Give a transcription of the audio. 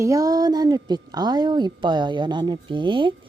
연하늘빛. 아유, 이뻐요. 연하늘빛.